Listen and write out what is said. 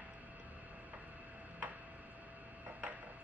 (no speech)